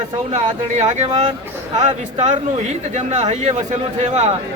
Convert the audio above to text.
સૌના આદરણીય આગેવાન, આ વિસ્તારનું હિત જેમના હૈયે વસેલું છે એવા.